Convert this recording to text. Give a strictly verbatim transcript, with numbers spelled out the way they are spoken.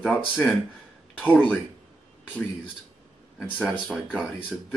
Without sin, totally pleased and satisfied God. He said,